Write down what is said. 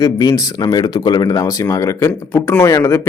Beans நம்ம எடுத்துக்கொள்ள வேண்டியது அவசியமாக இருக்குது. புற்றுநோயானது.